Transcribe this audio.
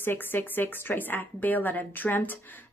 666 Trace Act bail that I've dreamt.